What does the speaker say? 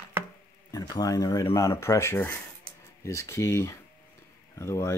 And applying the right amount of pressure is key. Otherwise,